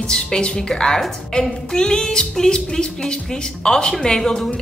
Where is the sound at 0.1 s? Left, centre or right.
Left.